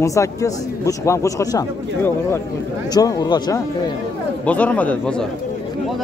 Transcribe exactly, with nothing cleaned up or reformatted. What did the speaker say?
O'n sakkiz. Bu ham qo'chqorchami? Yo'q, urg'och. Uchovi urg'och, ha? Bozor nima dedi, bozor?